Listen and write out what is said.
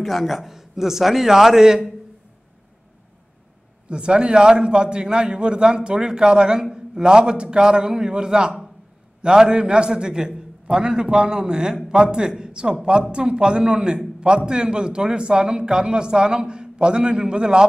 இருக்காங்க. இந்த சனி யாரு? இந்த சனி யாருன்னு பார்த்தீங்கன்னா இவர் தான் தொழில்காரகன், லாபத்துக்காரகனும் இவர் தான். யார்? மேசத்துக்கு 12 11 10. ஸோ 10 11, 10 என்பது தொழில் ஸ்தானம், கர்மஸ்தானம், 11 என்பது லாப.